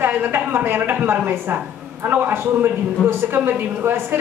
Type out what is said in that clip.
Idin dhex marnayana dhex marmaysaa. Annagu cashuur ma dhibin oo sako ma dhibin oo askari.